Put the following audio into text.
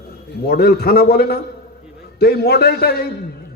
Model থানা বলে না? তো এই মডেলটা এই।